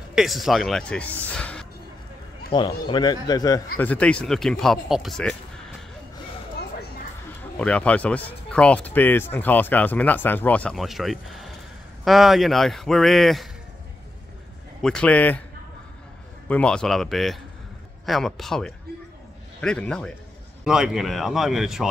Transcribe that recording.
It's a Slug and Lettuce. Why not? I mean, there's a decent looking pub opposite. Or the post office. Craft beers and cask ales. I mean, that sounds right up my street. You know, we're here. We're clear. We might as well have a beer. Hey, I'm a poet. I didn't even know it. I'm not even gonna try.